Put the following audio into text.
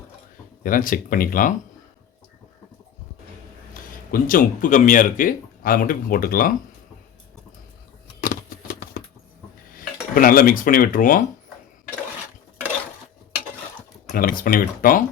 இதெல்லாம் செக் பண்ணிக்கலாம். கொஞ்சம் உப்பு கம்மியாக இருக்குது, அதை மட்டும் இப்போ போட்டுக்கலாம். இப்போ நல்லா மிக்ஸ் பண்ணி விட்டுருவோம். நல்லா மிக்ஸ் பண்ணி விட்டுட்டோம்.